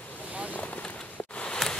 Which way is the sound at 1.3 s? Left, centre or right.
Left.